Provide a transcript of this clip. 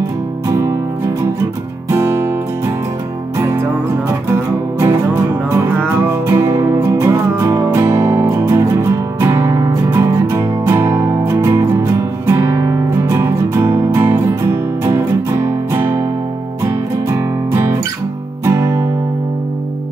I don't know how, I don't know how. Oh.